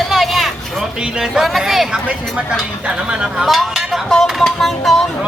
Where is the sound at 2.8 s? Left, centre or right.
Centre.